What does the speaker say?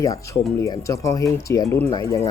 อยากชมเหรียญเจ้าพ่อเฮ่งเจียรุ่นไหนยังไง